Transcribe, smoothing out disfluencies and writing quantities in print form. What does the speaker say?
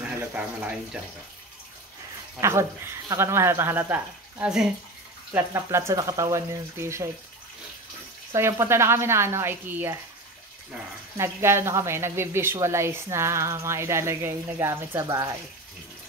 Halata, malaki yung tiyan ko. Ako naman halatang halata. Kasi flat na flat sa nakatawan yung t-shirt. So, yung punta na kami na ano, IKEA. Nagve-visualize na mga ilalagay na gamit sa bahay.